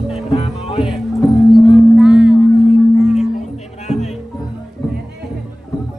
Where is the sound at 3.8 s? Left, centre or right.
Left.